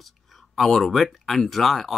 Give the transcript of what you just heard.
Our wet and dry.